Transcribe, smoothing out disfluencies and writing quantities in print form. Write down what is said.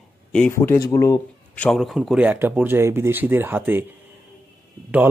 এই ফুটেজগুলো সংরক্ষণ করে একটা পর্যায়ে বিদেশিদের হাতে।